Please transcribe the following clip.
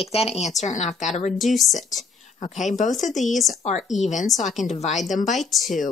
Take that answer and I've got to reduce it. Okay, both of these are even, so I can divide them by 2.